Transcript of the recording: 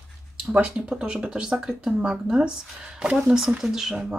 Właśnie po to, żeby też zakryć ten magnes. Ładne są te drzewa.